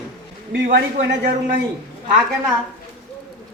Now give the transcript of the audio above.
બીવાની કોઈને જરૂર નહીં, હા કે ના?